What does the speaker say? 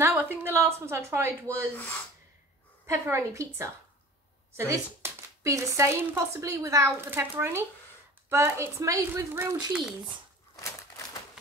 No, I think the last ones I tried was pepperoni pizza. So this be the same possibly without the pepperoni, but it's made with real cheese.